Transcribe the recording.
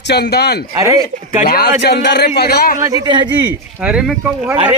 चंदन। अरे, करिया लाल चंदन रे पगला। बोलना जीते हैं जी। अरे मैं कहूँ। अरे।